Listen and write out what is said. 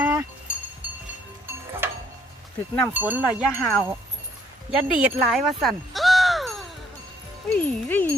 ถึกน้ำฝนแล้วอย่าห่าว อย่าดีดหลายว่าสั่น อุ้ยอุ้ย